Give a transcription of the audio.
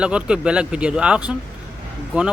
বেলেগতকৈ বেলেগ ভিডিঅ'টো আহকচোন। গণ।